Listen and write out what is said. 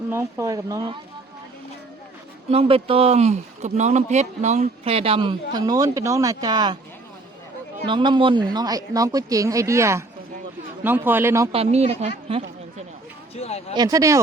น้องพลอยกับน้องใบตองกับน้องน้ำเพชรน้องแพรดำทางโน้นเป็นน้องนาจา น้องน้ำมนต์น้องก๋วยเจ๋งไอเดีย น้องพลอยและน้องปามี่นะคะฮะ แอนชาแนล.